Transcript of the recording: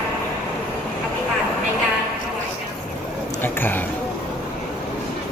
ปฏิบัติในการถวายน้ำ อาคา